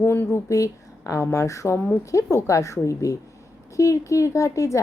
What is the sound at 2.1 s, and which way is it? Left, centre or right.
A woman's voice, left.